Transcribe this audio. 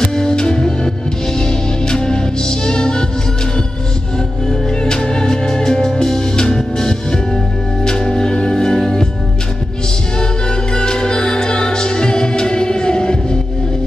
You sure look good. You sure look good now, don't you, baby?